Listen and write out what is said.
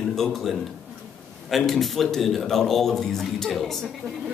In Oakland. I'm conflicted about all of these details.